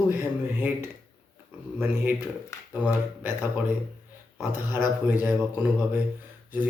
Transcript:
খুব হেড, মানে হেড তোমার ব্যথা করে, মাথা খারাপ হয়ে যায় বা কোনোভাবে যদি।